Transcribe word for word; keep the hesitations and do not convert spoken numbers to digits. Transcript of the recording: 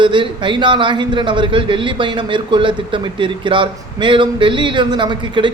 நயினார் நாகேந்திரன் அவர்கள் டெல்லி பயணம் மேற்கொள்ள திட்டமிட்டிருக்கிறார். மேலும் டெல்லியிலிருந்து நமக்கு கிடை.